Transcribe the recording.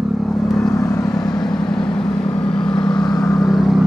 (no speech)